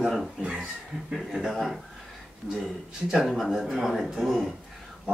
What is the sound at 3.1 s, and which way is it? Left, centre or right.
Speech, centre.